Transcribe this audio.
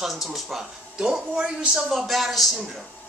Causing too much problem. Don't worry yourself about batter syndrome.